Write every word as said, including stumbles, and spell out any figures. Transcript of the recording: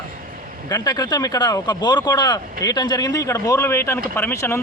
గంట క్రితం ఇక్కడ ఒక బోరు కూడా వేయటం జరిగింది. ఇక్కడ బోర్లు వేయటానికి పర్మిషన్ ఉంది.